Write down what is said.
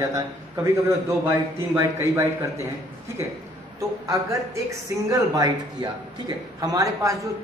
जाता है, कभी कभी वो 2 बाइट, 3 बाइट, कई बाइट करते हैं, ठीक है। तो अगर एक सिंगल बाइट किया, ठीक है, हमारे पास जो